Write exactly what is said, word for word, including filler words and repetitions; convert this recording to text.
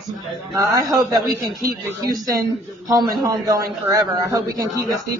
Uh, I hope that we can keep the Houston home and home going forever. I hope we can keep Mesquite.